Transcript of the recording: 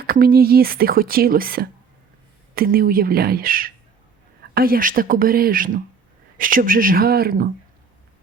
Мені їсти хотілося, ти не уявляєш. А я ж так обережно, щоб же ж гарно.